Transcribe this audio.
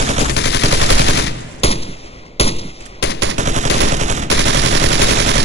(no speech)